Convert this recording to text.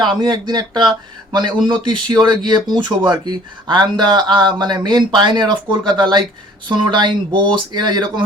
আমিও একদিন একটা মানে উন্নতির শিখরে গিয়ে পৌঁছবো আর কি। I am the মানে main pioneer of Kolkata, like Sonodyne, Bose, এরা যেরকম।